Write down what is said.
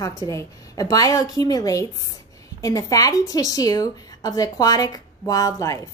Talk today. It bioaccumulates in the fatty tissue of the aquatic wildlife.